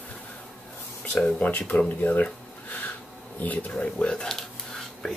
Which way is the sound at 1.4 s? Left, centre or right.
Left.